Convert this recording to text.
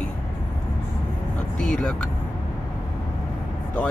Natuurlik.